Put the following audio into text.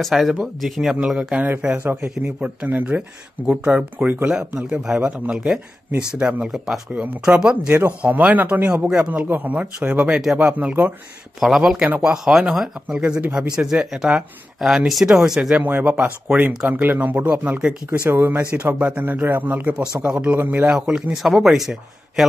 চাই যাব, যিখিনি আপোনালোকৰ কাৰেণ্ট এফেয়াৰ্ছ হওক, সেইখিনিৰ ওপৰত তেনেদৰে গুৰুত্ব আৰোপ কৰি গ'লে আপোনালোকে ভাইভাত আপোনালোকে নিশ্চিতে আপোনালোকে পাছ কৰিব। মুঠৰ ওপৰত যিহেতু সময় নাটনি হ'বগৈ আপোনালোকৰ সময়ত, চ' সেইবাবে এতিয়াৰ পৰা আপোনালোকৰ ফলাফল কেনেকুৱা হয় নহয়, আপোনালোকে যদি ভাবিছে যে এটা নিশ্চিত হৈছে যে মই এবাৰ পাছ কৰিম, কাৰণ কেলৈ নম্বৰটো আপোনালোকে কি কৈছে OMR sheet হওক বা তেনেদৰে আপোনালোকে প্ৰশ্ন কাকতৰ লগত মিলাই সকলোখিনি চাব পাৰিছে। সেই।